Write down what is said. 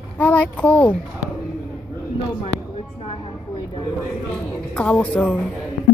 I like coal. No, Michael, it's not halfway done. Cobblestone.